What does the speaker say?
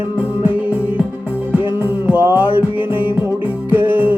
என்னை, என் வாழ்வினை முடிக்க.